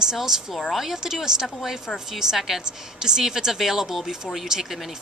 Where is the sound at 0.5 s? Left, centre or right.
Centre.